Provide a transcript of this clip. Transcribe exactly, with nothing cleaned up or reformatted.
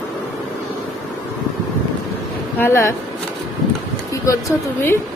খালা, কি করছো তুমি?